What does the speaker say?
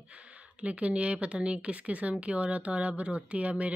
लेकिन ये पता नहीं किस किस्म की औरत और अब रोती है मेरे।